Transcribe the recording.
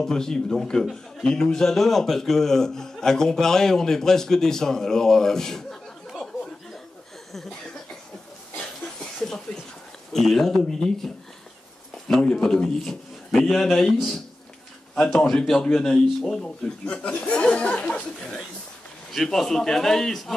Possible. Donc, ils nous adorent parce que, à comparer, on est presque des saints. Alors, il est là, Dominique? Non, il n'est pas Dominique. Mais il y a Anaïs. Attends, j'ai perdu Anaïs. Oh non, de Dieu. J'ai pas sauté Anaïs, non.